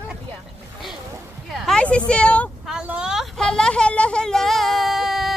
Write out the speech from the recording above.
Hi, Cecile! Hello! Hello, hello, hello!